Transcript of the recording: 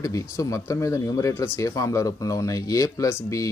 B. So మొత్తం మీద numerators ఏ formula రూపంలో ఉన్నాయి? A plus B.